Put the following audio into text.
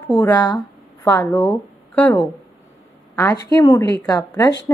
पूरा फॉलो करो। आज की मुरली का प्रश्न।